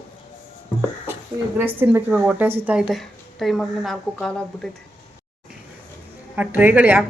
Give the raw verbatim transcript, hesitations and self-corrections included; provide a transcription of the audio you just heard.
Egg rice ತಿನ್ಬೇಕು ಇವಾಗ, ಹೊಟ್ಟೆ ಹಸಿತಾ ಐತೆ. ಟೈಮ್ ಆಗಲಿ ನಾಲ್ಕು ಕಾಲು ಆಗ್ಬಿಟ್ಟೈತೆ. ಆ ಟ್ರೇಗಳು ಯಾಕೆ?